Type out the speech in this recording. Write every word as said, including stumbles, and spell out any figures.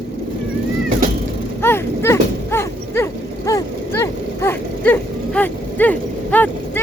하나, 둘, 하나, 둘, 하나, 둘, 하나, 둘, 하나, 둘, 하나, 둘.